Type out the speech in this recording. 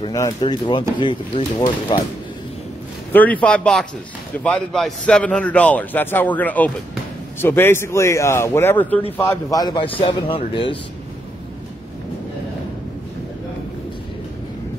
39, 30, 31, 32, 33, 34, 35. 35 boxes divided by $700. That's how we're going to open. So basically, whatever 35 divided by 700 is.